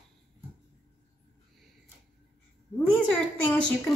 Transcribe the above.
These are things you can